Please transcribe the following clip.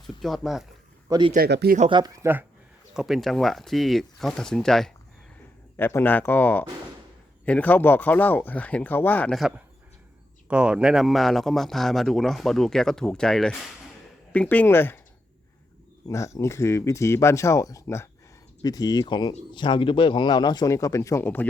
สุดยอดมาก ก็ดีใจกับพี่เขาครับนะก็เป็นจังหวะที่เขาตัดสินใจ แอปพนาก็ เห็นเขาบอกเขาเล่าเห็นเขาว่านะครับ ก็แนะนำมาเราก็มาพามาดูเนาะมาดูแกก็ถูกใจเลย ปิ้งปิ้งเลย นะนี่คือวิถีบ้านเช่านะ วิถีของชาวยูทูบเบอร์ของเราเนาะช่วงนี้ก็เป็นช่วงอพยพ